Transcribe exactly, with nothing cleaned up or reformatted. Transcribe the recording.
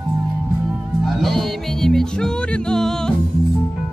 Имени Мичурина.